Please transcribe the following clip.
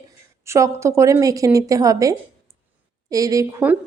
শক্ত করে মেখে নিতে হবে। এই দেখুন।